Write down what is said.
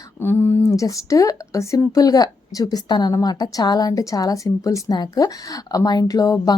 Just సింపుల్గా చూపిస్తాను అనమాట. చాలా అంటే చాలా సింపుల్ స్నాక్. మా ఇంట్లో.